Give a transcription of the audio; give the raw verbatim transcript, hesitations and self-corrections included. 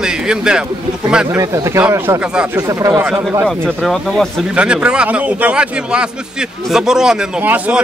Він де? Документи Розумієте, таке нам враження, що, що це показати, щоб ми приватна побачили. власність. Це приватна власність, це мій Це не будинок. приватна, у приватній власності заборонено.